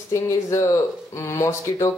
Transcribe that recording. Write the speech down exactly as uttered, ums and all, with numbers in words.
Thing is the mosquito.